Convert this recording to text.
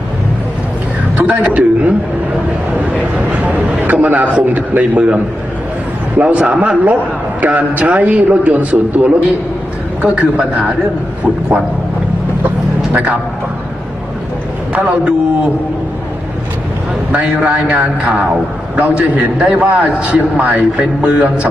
ทุกท่านถึง คมนาคมในเมือง เราสามารถลดการใช้รถยนต์ส่วนตัวรถนี้ ก็คือปัญหาเรื่องฝุ่นควัน นะครับ ถ้าเราดู ในรายงานข่าว เราจะเห็นได้ว่าเชียงใหม่เป็นเมือง